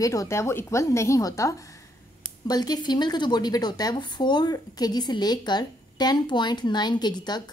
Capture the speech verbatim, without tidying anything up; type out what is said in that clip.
Wait होता है वो इक्वल नहीं होता, बल्कि फीमेल का जो बॉडी वेट होता है वो फोर के जी से लेकर ten point nine के जी तक।